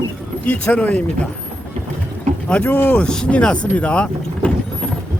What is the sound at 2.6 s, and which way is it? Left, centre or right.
Speech, left.